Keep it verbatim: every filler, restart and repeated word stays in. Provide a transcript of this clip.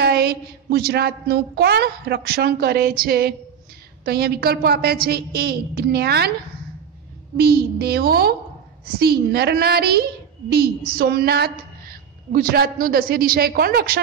ગુજરાતનું કોણ રક્ષણ કરે છે? તો અહીંયા વિકલ્પો આપ્યા છે: એ જ્ઞાન, બી દેવો, સી નરનારી, ડી સોમનાથ. ગુજરાતનું દસે દિશાએ કોણ રક્ષણ?